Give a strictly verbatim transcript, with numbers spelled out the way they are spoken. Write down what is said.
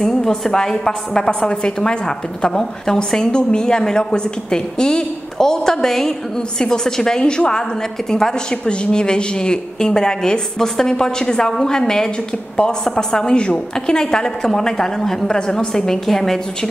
Você vai, vai passar o efeito mais rápido, tá bom? Então, sem dormir é a melhor coisa que tem. E ou também, se você tiver enjoado, né? Porque tem vários tipos de níveis de embriaguez, você também pode utilizar algum remédio que possa passar o enjoo. Aqui na Itália, porque eu moro na Itália, no Brasil eu não sei bem que remédios utilizar.